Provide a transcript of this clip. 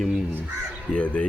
எதை.